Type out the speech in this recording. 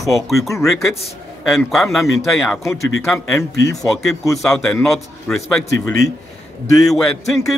For Kweku Ricketts and Kwamina Mintah Nyarko to become MP for Cape Coast South and North, respectively, they were thinking.